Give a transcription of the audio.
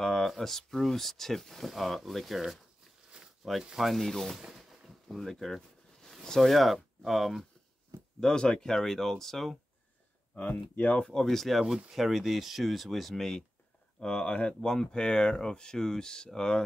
A spruce tip licker, like pine needle licker. So yeah, those I carried also. And yeah, obviously I would carry these shoes with me. I had one pair of shoes.